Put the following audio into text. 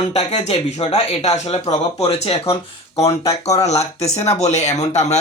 কন্ট্যাক্টের যে বিষয়টা, এটা আসলে প্রভাব পড়েছে। এখন কন্ট্যাক্ট করা লাগতেছে না বলে এমনটা আমরা।